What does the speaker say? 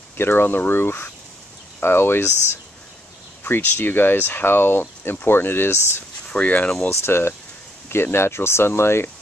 Get her on the roof. I always preach to you guys how important it is for your animals to get natural sunlight.